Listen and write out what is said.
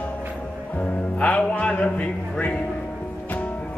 I wanna be free.